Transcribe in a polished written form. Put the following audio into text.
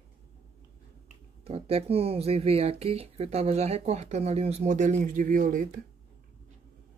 Tô até com uns EVA aqui, que eu tava já recortando ali uns modelinhos de violeta.